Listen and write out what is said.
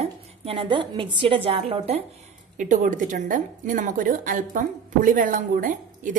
ഞാനത് മിക്സിയുടെ ജാറിലോട്ട് ഇട്ട് കൊടുത്തിട്ടുണ്ട്. ഇനി നമുക്കൊരു അല്പം പുളിവെള്ളം കൂടെ.